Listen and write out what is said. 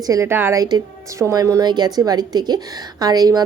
ছেলেটা 2:30-এর সময় মনে হয় গেছে বাড়ির থেকে, আর এই।